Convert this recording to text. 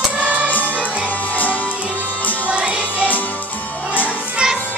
Just a little cute. What is it? We'll discuss.